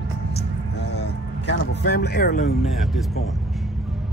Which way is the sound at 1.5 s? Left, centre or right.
Left.